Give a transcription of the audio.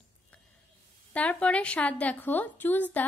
তারপরে 7 দেখো, choose the